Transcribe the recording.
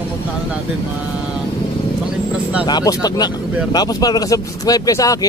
Na ano natin, mga infrastructure. Tapos pag nakasubscribe kayo sa akin,